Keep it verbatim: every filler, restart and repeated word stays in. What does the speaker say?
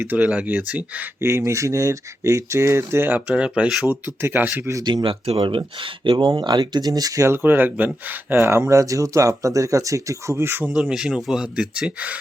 ভিতরে লাগিয়েছি। এই মেশিনের এই ট্রেতে আপনারা প্রায় সত্তর থেকে আশি পিস ডিম রাখতে পারবেন। এবং আরেকটি জিনিস খেয়াল করে রাখবেন, আমরা যেহেতু আপনাদের কাছে একটি খুবই সুন্দর মেশিন উপহার দিচ্ছি।